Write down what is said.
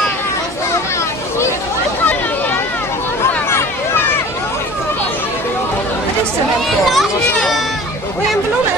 Wat is er, Remco? Wil je een ballon?